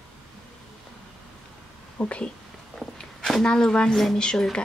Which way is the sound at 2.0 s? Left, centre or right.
Left.